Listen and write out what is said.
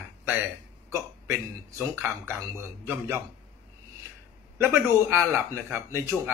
แต่ก็เป็นสงครามกลางเมืองย่อมๆ แล้วมาดูอาหรับนะครับในช่วง